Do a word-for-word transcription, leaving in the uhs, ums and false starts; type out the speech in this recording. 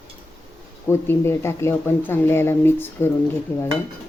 कोथिंबीर टाकल्यावर पण चांगल्या याला मिक्स करून घेते बघा.